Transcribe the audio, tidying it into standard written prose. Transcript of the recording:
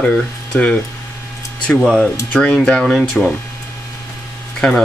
To drain down into them. Kind of.